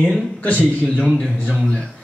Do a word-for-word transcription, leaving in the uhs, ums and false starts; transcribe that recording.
Ka sei khil jong de jong le.